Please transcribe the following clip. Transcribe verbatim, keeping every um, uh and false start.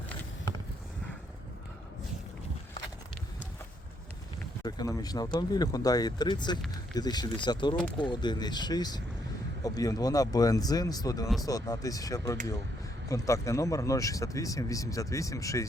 Економічний автомобіль Hyundai i тридцять дві тисячі десятого року, один і шість, об'єм двигуна, бензин, сто дев'яносто одна тисяча пробіг. Контактний номер нуль шістдесят вісім вісімдесят вісім шістдесят.